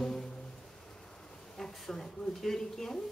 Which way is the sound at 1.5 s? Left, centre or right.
Centre.